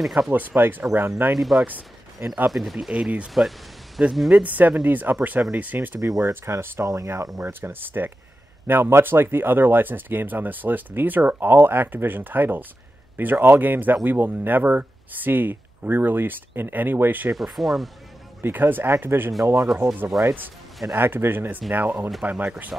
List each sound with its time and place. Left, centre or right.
0.0 s speech: centre
0.3 s speech: right
1.3 s speech: centre
2.2 s speech: right
2.5 s speech: centre
3.3 s a sound: centre
4.3 s speech: right
5.9 s speech: right
7.6 s speech: right
17.3 s speech: centre
18.4 s speech: right
20.1 s speech: centre
20.9 s speech: right